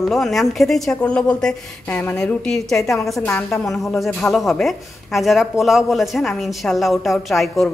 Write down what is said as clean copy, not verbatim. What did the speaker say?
নান খেতে ইচ্ছা করলো বলতে মানে রুটির চাইতে আমার কাছে নানটা মনে হলো যে ভালো হবে। আর যারা পোলাও বলেছেন আমি ইনশাল্লাহ ওটাও ট্রাই করব।